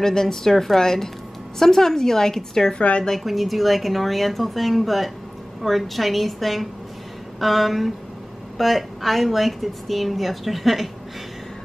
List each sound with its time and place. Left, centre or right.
0.0 s a woman's voice: centre
3.3 s a woman's voice: centre